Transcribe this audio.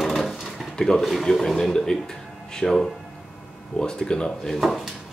Take out the egg yolk, and then the egg shell was taken out, and